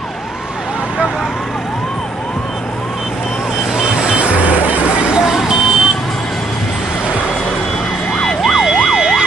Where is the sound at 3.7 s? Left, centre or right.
Centre.